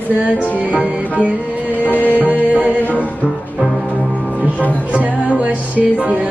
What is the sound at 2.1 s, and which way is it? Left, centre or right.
Music, right.